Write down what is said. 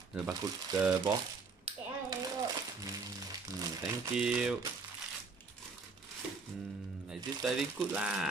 The bakul, the ball. Thank you. Like this very good lah.